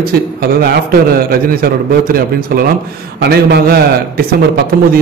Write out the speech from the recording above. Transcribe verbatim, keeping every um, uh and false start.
அதாவது ஆஃப்டர் ரஜினி சாரோட பர்த்டே அப்படின்னு சொல்லலாம். அநேகமாக டிசம்பர் பத்தொன்பது.